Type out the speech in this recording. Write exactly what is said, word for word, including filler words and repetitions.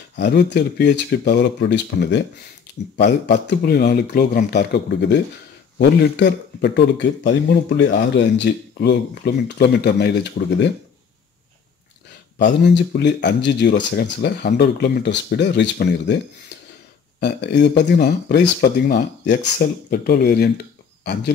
அறுபத்தி ஏழு பிஹெச்பி பவரை ப்ரொடியூஸ் பண்ணுது. ப பத்து புள்ளி நாலு கிலோகிராம் டார்க்கை கொடுக்குது. ஒரு லிட்டர் பெட்ரோலுக்கு பதிமூணு புள்ளி ஆறு அஞ்சு kilo kilometre kilometre mileage கொடுக்குது. பதினஞ்சு புள்ளி அஞ்சு ஜீரோ செகண்ட்ஸில் ஹண்ட்ரட் கிலோமீட்டர் ஸ்பீடை ரீச் பண்ணிடுது. இது பார்த்திங்கன்னா ப்ரைஸ் பார்த்திங்கன்னா XL petrol variant அஞ்சு.